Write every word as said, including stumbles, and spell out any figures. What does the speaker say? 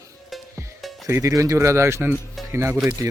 Shri Thiruvanchoor Radhakrishnan inaugurate ചെയ്തു.